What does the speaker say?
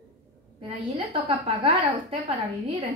Pero allí le toca pagar a usted para vivir.